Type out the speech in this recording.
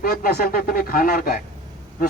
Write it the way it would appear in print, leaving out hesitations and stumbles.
पिकवत नसेल तर तुम्ही खाणार काय?